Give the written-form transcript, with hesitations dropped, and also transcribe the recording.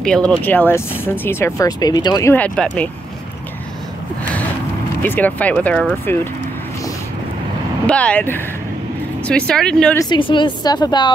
Be a little jealous since he's her first baby. Don't you headbutt me. He's gonna fight with her over food. But, so we started noticing some of the stuff about